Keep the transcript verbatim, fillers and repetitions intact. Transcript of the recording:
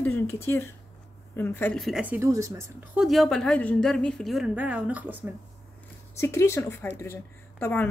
هيدروجين كتير في ال acidosis مثلا، خد يابا الهيدروجين ده ارميه في ال urine بقى ونخلص منه. Secretion of hydrogen طبعا.